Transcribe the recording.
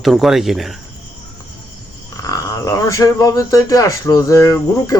করে কিনা? লালন ভাবে তো এটা আসলো যে গুরুকে।